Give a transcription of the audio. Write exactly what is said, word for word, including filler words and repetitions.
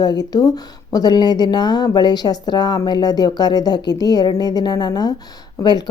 ಆಗಿತ್ತು. ಮೊದಲನೇ ದಿನ ಬಳೆ ಶಾಸ್ತ್ರ, ಆಮೇಲೆ ದೇವಕಾರ್ಯದ ಹಾಕಿದ್ದೆ. ಎರಡನೇ ದಿನ ನಾನು welcome.